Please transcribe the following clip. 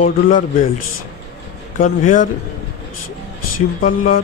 Modular belts. Conveyor simpler.